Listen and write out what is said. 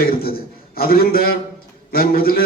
ಆಗಿರ್ತದೆ. ಅದರಿಂದ ನಾನು ಮೊದಲೇ.